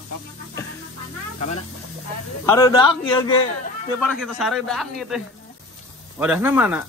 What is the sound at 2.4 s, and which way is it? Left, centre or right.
Speech, centre.